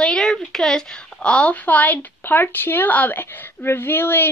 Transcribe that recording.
Later, because I'll find part 2 of reviewing.